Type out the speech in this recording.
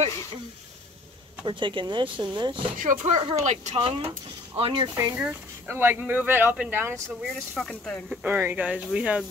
We're taking this and this. She'll put her, like, tongue on your finger and, like, move it up and down. It's the weirdest fucking thing. Alright, guys, we have